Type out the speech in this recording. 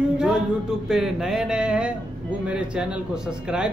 जो YouTube पे नए नए हैं वो मेरे चैनल को सब्सक्राइब।